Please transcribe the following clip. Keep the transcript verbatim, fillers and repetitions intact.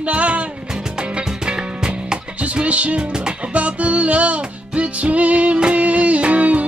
Night, just wishing about the love between me and you.